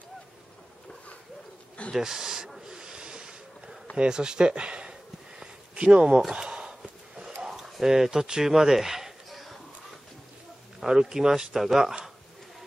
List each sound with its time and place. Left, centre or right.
2.0 s speech: centre
2.7 s snort: centre
3.9 s speech: right
5.4 s a sound: right
7.8 s speech: centre
10.9 s speech: centre